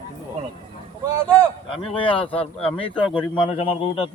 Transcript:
আমি কই, "স্যার, আমি তো গরিব মানুষ, আমার গরুটা।"